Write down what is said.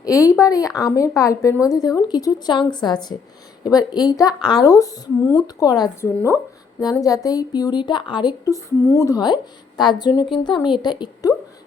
এইবার এই আমের পাল্পের মধ্যে দেখুন কিছু চাঙ্কস আছে। এবার এইটা আরও স্মুথ করার জন্য, মানে যাতে এই পিউরিটা আরেকটু স্মুথ হয়, তার জন্য কিন্তু আমি এটা একটু